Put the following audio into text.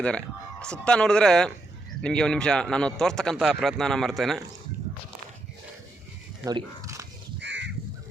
ಇದ್ದಾರೆ. ಸುತ್ತ ನೋಡಿದ್ರೆ ನಿಮಗೆ ಒಂದು ನಿಮಿಷ ನಾನು ತೋರ್ತಕ್ಕಂಥ ಪ್ರಯತ್ನನ ಮಾಡ್ತೇನೆ ನೋಡಿ.